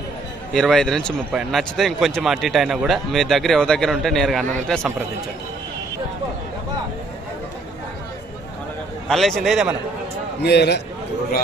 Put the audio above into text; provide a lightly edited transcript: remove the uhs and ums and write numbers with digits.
25 నుంచి 30. నచ్చితే ఇంకొంచెం అటు ఇటు అయినా కూడా మీ దగ్గర ఎవరి దగ్గర ఉంటే నేరుగా అన్నట్టే సంప్రదించండి. అల్లేసింది ఇదే మనం.